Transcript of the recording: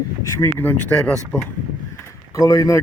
Śmignąć teraz po kolejnego.